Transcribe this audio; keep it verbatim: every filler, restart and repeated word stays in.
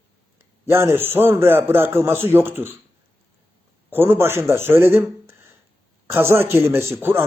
Yani sonra bırakılması yoktur. Konu başında söyledim. Kaza kelimesi Kur'an.